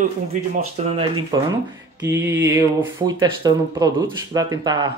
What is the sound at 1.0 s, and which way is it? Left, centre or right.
Speech, centre.